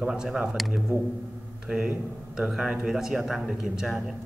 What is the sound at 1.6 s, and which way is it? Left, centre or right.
A man's voice, centre.